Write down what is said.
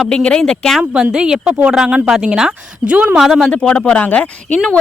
அப்படிங்கிற இந்த கேம்ப் வந்து எப்போ போடுறாங்கன்னு பார்த்தீங்கன்னா ஜூன் மாதம் வந்து போட போகிறாங்க. இன்னும்.